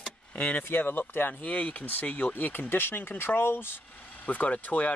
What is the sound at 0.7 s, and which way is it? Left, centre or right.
Speech, left.